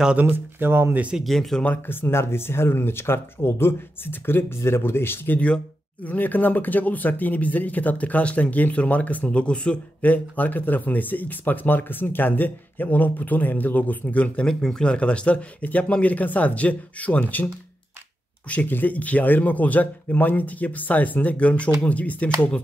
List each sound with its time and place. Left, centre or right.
0.2 s speech: right
1.2 s speech: centre
1.9 s speech: left
4.6 s speech: left
6.0 s speech: left
10.0 s speech: left
14.5 s speech: centre; by 17.5 s left
18.5 s speech: left